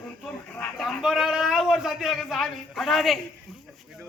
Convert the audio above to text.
ரொம்ப நாளா ஒரு சந்தேகம் சாமி. அடாதே.